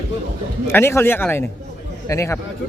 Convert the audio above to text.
อันนี้เขาเรียกอะไรเนี่ย อันนี้ครับ